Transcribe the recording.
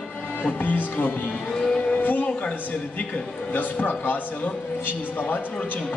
Copiii scrobii. Fumul care se ridică deasupra caselor și instalațiilor ce.